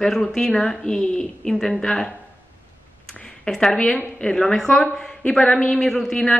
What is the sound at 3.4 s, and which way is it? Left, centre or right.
A woman's voice, centre.